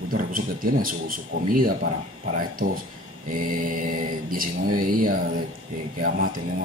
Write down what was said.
Recursos que tienen, su comida para estos 19 días que vamos a tener.